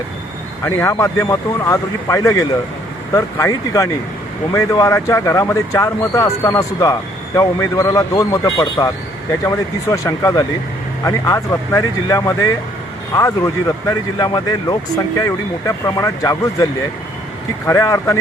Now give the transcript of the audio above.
आणि ह्या माध्यमातून आज रोजी पाहिलं गेलं तर काही ठिकाणी उमेदवाराच्या घरामध्ये चार मतं असताना सुद्धा त्या उमेदवाराला दोन मतं पडतात, त्याच्यामध्ये ती सुद्धा शंका झाली. आणि आज रत्नागिरी जिल्ह्यामध्ये, आज रोजी रत्नागिरी जिल्ह्यामध्ये लोकसंख्या एवढी मोठ्या प्रमाणात जागृत झाली आहे की खऱ्या अर्थाने.